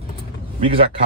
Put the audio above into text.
Wie gesagt,